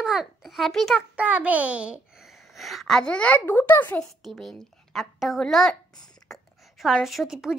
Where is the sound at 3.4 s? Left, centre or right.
Left.